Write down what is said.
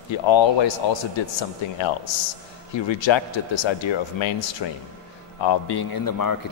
He always also did something else. He rejected this idea of mainstream, of being in the market.